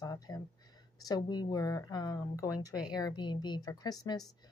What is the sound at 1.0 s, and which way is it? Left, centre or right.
A woman's voice, centre.